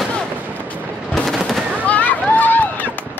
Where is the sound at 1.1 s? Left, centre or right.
Centre.